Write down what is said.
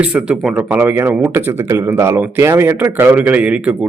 சத்து போன்ற பல வகையான ஊட்டச்சத்துக்கள் இருந்தாலும் தேவையற்ற கலோரிகளை எரிக்கக்கூடிய